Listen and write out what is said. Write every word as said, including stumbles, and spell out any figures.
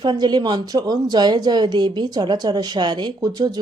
পুষ্পাঞ্জলি মন্ত্র। ওং জয় জয় দেবী চরাচর সারে কুচ।